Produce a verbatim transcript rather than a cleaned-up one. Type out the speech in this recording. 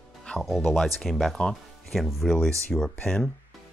How all the lights came back on. You can release your pin.